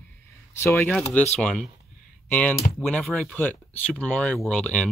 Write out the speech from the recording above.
So I got this one, and whenever I put Super Mario World in,